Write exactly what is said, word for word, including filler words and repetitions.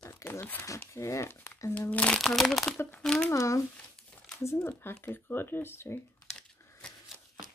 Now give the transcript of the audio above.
Back in the packet, and then we'll have a look at the planner. Isn't the packet gorgeous too?